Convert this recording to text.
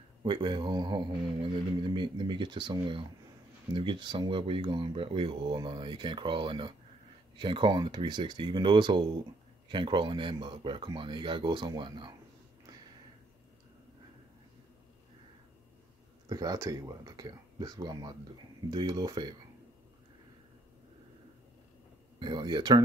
Wait, wait, hold on, hold on. Let me get you somewhere. Let me get you somewhere where you going, bro. Wait, hold on, no, you can't crawl in the 360, even though it's old. You can't crawl in that mug, bro. Come on, you gotta go somewhere now. Look, I'll tell you what. Look here. This is what I'm about to do. Do you a little favor. Yeah, turn.